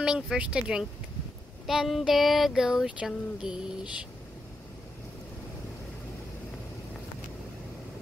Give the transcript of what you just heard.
Coming first to drink. Then there goes Chungish.